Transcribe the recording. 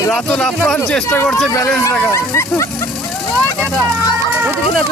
রাতুল আপ্রাণ চেষ্টা করছে ব্যালেন্স রাখা।